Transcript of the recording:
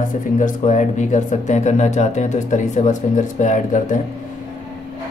से फिंगर्स को ऐड भी कर सकते हैं, करना चाहते हैं तो इस तरीके से बस फिंगर्स पे ऐड करते हैं।